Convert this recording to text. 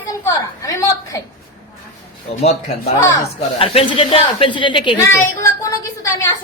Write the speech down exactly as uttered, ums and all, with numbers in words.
করা, আমি মদ খাই। ও, মদ খান, বাংলাদেশ করা। আর ফেন্সিডিলটা ফেন্সিডিলটা কে খাইছে? না, এগুলা কোনো কিছুতে আমি।